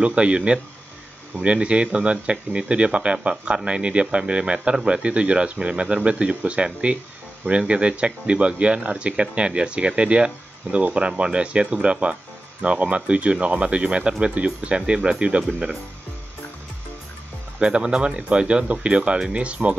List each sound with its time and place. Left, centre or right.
0.0 s speech: right
17.6 s speech: right